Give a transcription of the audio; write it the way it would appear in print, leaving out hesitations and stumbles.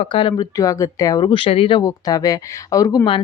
ಅಕಾಲ ಮೃತ್ಯು ಆಗುತ್ತೆ, ಅವ್ರಿಗೂ ಶರೀರ ಹೋಗ್ತವೆ, ಅವ್ರಿಗೂ.